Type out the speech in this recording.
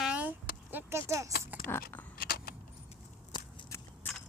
Look at this.